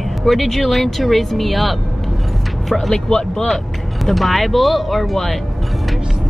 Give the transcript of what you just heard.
Where did you learn to raise me up? For, like, what book? The Bible or what?